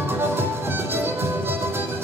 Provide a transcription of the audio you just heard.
(no speech)